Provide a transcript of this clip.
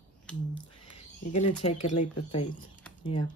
You're going to take a leap of faith. Yeah.